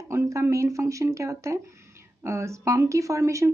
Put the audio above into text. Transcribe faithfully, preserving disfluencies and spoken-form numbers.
उनका main function क्या होता है? स्पर्म की फॉर्मेशन।